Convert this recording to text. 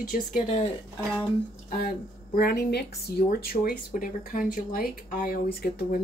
Just get a brownie mix, your choice, whatever kind you like. I always get the one.